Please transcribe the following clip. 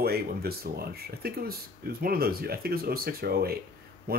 08 when Vista launched. I think it was one of those years. I think it was 06 or 08. One